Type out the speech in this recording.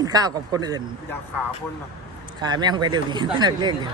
ข้าวกับคนอื่น อยากขาคนเหรอ ขาแม่งไปเดี๋ยวนี้ นักเลงเดี๋ยว